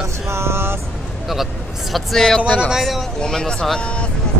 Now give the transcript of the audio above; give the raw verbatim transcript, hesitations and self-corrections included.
なんか撮影やってんな。ごめんなさい。